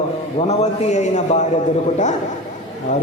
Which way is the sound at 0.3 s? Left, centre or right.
Left.